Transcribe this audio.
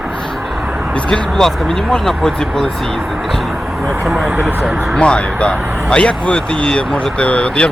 І скажіть, будь ласка, мені можна по цій полосі їздити чи ні? Ну, якщо маєте ліцензію. Маю, так. Да. А як ви її можете, от я